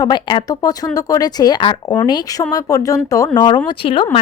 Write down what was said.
সবাই এত পছন্দ করেছে আর অনেক সময় পর্যন্ত নরমও ছিল।